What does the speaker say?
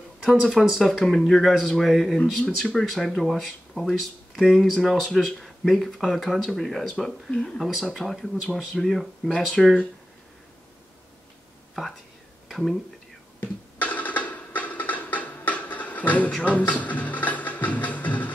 Tons of fun stuff coming your guys' way, and just been super excited to watch all these things and also just make content for you guys. But I'm gonna stop talking. Let's watch this video. Master Fatih coming video. I like the drums.